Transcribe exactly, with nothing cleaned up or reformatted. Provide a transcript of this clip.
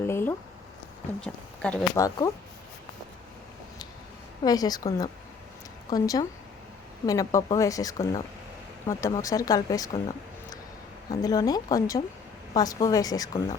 పల్లీలు, కొంచెం కరివేపాకు వేసేసుకుందాం. కొంచెం మినప్పప్పు వేసేసుకుందాం. మొత్తం ఒకసారి కలిపేసుకుందాం. అందులోనే కొంచెం పసుపు వేసేసుకుందాం.